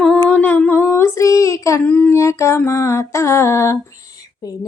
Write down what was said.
Namo Shri కన్యకమాత.